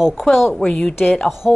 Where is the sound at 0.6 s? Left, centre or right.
Centre.